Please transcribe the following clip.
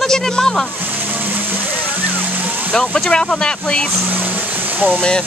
Look at it, Mama. Don't put your mouth on that, please. Come on, man.